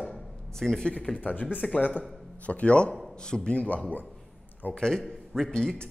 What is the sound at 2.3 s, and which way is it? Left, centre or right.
Speech, left.